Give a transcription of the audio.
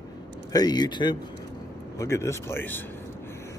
Hey YouTube, look at this place.